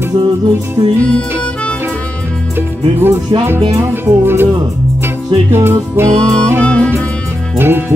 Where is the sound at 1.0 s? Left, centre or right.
Centre.